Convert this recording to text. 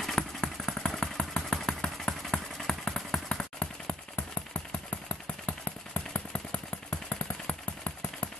(no speech)